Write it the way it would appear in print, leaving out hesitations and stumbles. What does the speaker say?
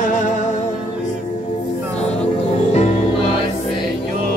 São tuas, Senhor.